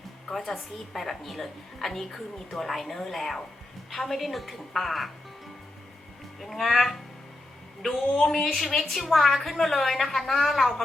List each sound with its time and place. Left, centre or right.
0.3 s a woman's voice: centre
6.4 s a woman's voice: centre
8.1 s a woman's voice: centre